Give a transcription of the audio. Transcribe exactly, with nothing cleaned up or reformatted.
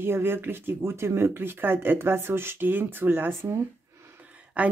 Hier wirklich die gute Möglichkeit, etwas so stehen zu lassen.